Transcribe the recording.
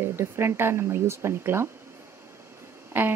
டிஃப்ரெண்ட்டாக நம்ம யூஸ் பண்ணிக்கலாம்.